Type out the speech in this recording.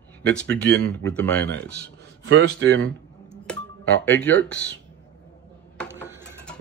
Let's begin with the mayonnaise. First in our egg yolks.